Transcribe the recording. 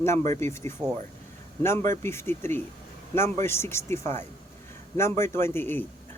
Number 54, number 53, number 65, number 28,